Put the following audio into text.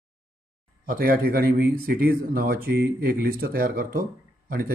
आता या ठिकाणी मी सिटीज नावाची एक लिस्ट तयार करतो आणि.